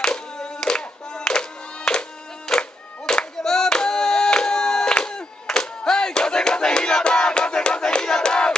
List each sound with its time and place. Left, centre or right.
0.0 s hands: centre
1.9 s music: centre